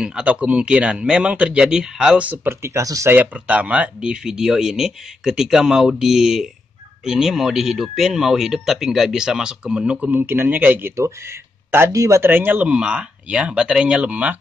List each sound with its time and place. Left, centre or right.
0.0 s speech: centre
2.3 s speech: right
3.1 s speech: right
10.1 s speech: right
11.9 s speech: right
12.2 s speech: right
12.6 s speech: centre